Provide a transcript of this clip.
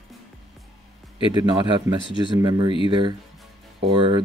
It did not have messages in memory either, or